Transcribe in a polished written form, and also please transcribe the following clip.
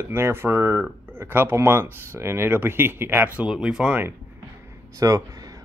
There for a couple months and it'll be absolutely fine. So.